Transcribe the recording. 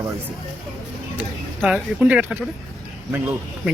হয়েছে। তা কোন জায়গায় কাজ করে? ম্যাঙ্গালোর।